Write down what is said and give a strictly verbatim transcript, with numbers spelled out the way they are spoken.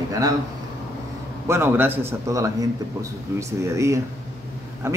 Canal. Bueno, gracias a toda la gente por suscribirse día a día.